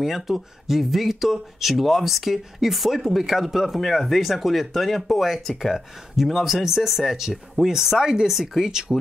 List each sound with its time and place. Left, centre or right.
0.0 s speech: centre